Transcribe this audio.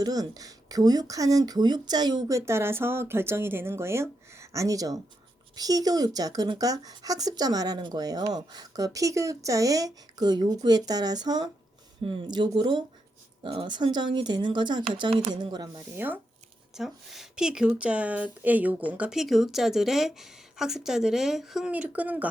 교육하는 교육자 요구에 따라서 결정이 되는 거예요? 아니죠. 피교육자, 그러니까 학습자 말하는 거예요. 그 피교육자의 그 요구에 따라서 요구로 선정이 되는 거죠. 결정이 되는 거란 말이에요. 그렇죠? 피교육자의 요구, 그러니까 피교육자들의 학습자들의 흥미를 끄는 것.